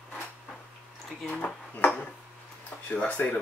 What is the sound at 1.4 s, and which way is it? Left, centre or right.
Speech, centre.